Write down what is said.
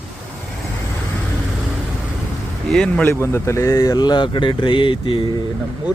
ಏನು ಮಳೆ ಬಂದತ್ತಲೆ, ಎಲ್ಲ ಕಡೆ ಡ್ರೈ ಐತಿ ನಮ್ಮೂರು.